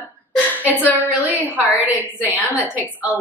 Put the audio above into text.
It's a really hard exam that takes a